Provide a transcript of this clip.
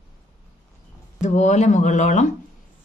ഇതുപോലെ മുകളിലോളം.